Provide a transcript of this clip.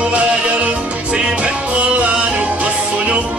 Vágy elő, szépek a lányok, asszonyok.